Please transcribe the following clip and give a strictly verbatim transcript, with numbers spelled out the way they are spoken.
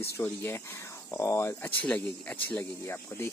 Story है और अच्छी लगेगी, अच्छी लगेगी आपको। देखिए।